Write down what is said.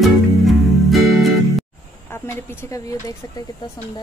आप मेरे पीछे का व्यू देख सकते हैं कितना सुंदर।